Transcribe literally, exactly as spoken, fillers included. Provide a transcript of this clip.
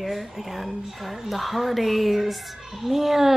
Again, but the holidays, man.